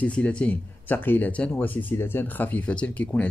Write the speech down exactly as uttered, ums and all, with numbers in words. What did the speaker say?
سلسلتين ثقيلتان وسلسلتان خفيفتان كيكون.